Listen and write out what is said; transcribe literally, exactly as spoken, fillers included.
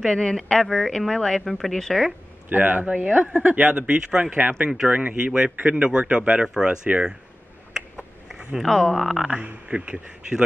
Been in ever in my life, I'm pretty sure. Yeah. I don't know about you. Yeah, the beachfront camping during a heat wave couldn't have worked out better for us here. Aw. Good kid. She's